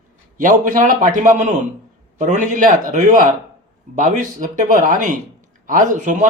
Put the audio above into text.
या उपोषणाला पाठिंबा म्हणून परभणी जिल्ह्यात रविवार 22 सप्टेंबर आणि आज सोमवार.